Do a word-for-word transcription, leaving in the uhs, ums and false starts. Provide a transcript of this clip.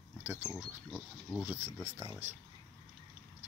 Вот эта лужа, лужица досталась.